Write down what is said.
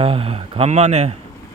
아, 간만에.